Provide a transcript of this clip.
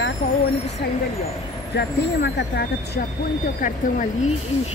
Qual o ônibus saindo ali, ó. Já tem uma catraca, tu já põe teu cartão ali e